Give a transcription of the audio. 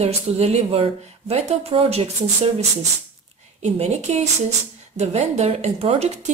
To deliver vital projects and services. In many cases, the vendor and project